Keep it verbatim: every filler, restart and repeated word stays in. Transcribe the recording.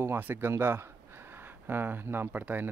वहाँ से गंगा नाम पड़ता है।